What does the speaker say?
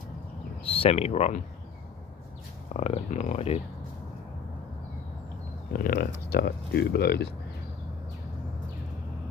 Semiron. I got no idea. I'm gonna start to blow this.